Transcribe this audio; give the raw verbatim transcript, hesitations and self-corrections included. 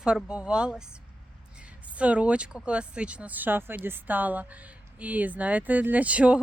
Фарбувалась, сорочку класичну з шафи дістала. І знаєте для чого?